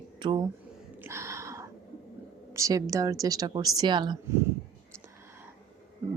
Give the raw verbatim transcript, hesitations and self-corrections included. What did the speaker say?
একটু শেপ দেওয়ার চেষ্টা করছি। আলা।